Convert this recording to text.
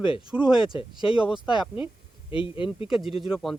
শুরু হয়েছে, সেই অবস্থায় আপনি এই NPK 0050।